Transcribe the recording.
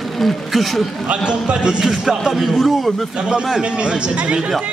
Que je perds pas mon boulot, me fais pas mal. Ouais, je vais dire.